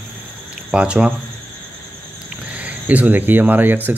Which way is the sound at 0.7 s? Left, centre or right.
Centre.